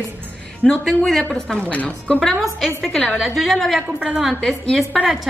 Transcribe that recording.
No tengo idea, pero están buenos. Compramos este que la verdad yo ya lo había comprado antes y es para echar.